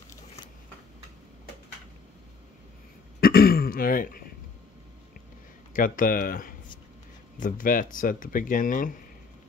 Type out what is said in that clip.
Alright. Got the vets at the beginning.